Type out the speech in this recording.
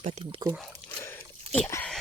Kapatid ko. Yeah.